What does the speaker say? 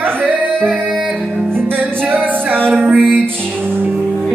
Head and just out of reach.